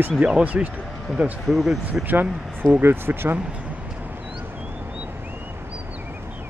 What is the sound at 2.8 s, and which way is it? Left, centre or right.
Speech, right.